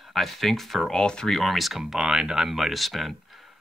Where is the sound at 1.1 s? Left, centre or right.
Left.